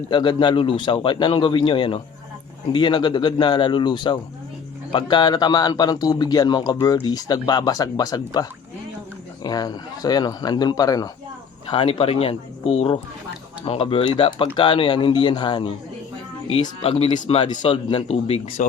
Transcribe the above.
Agad nalulusaw. Kahit na anong gawin nyo, yan oh. Hindi yan agad-agad na nalulusaw. Pagka natamaan pa ng tubig yan, mga ka-birdies, nagbabasag-basag pa. Yan. So yan oh, nandun pa rin oh. Honey pa rin yan, puro. Mga ka-birdie, pagka ano yan, hindi yan honey. Is pagbilis ma-dissolve ng tubig. So